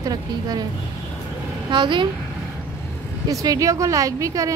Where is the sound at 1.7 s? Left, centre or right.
Right.